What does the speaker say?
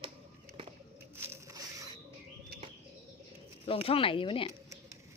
ลงช่องไหนดีวะเนี่ย